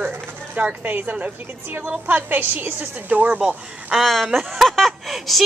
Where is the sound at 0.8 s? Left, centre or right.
Right.